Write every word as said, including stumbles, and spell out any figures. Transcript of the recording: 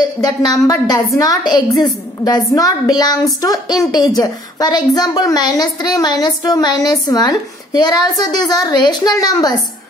That number does not exist, does not belongs to integer. For example, minus three, minus two, minus one. Here also these are rational numbers.